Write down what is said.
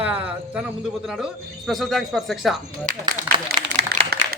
చాలా ముందుకు పోతున్నాడు. Special thanks for శిక్ష.